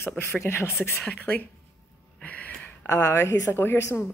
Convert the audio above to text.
Up the freaking house exactly. He's like, well, here's some